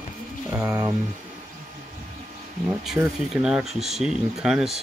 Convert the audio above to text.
I'm not sure if you can actually see. You can kind of